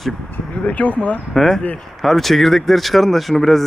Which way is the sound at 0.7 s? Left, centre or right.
Left.